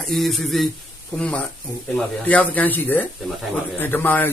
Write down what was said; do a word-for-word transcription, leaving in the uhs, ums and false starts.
အေးအေးဆေးဆေးဘုံဘုံမှာဟို တင်ပါဗျာ တရားစခန်းရှိတယ် တင်ပါထိုင်ပါဗျာ။ ဓမ္မ။